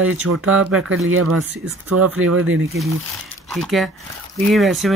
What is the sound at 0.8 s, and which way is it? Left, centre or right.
Speech, right.